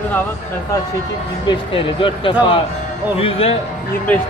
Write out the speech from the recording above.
Alın. Mesela çekim 25 TL. 4 defa Tamam, olur. %25.